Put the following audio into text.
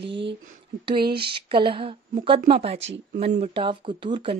लिए द्वेष, कलह, मुकदमाबाजी, मनमुटाव को दूर करना।